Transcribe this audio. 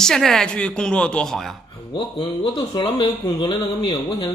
现在去工作多好呀！我都说了没有工作的那个命，我现在。